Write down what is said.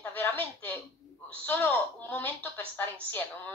Veramente solo un momento per stare insieme, un